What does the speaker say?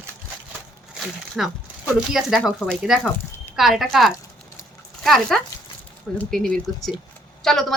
নাও, খোলো, কি আছে দেখাও সবাইকে, দেখাও। কার এটা, কার কার এটা? ওই দেখো টেনে বের করছে। চলো তোমার।